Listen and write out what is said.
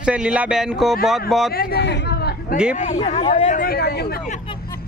से लीला बहन को बहुत बहुत गिफ्ट।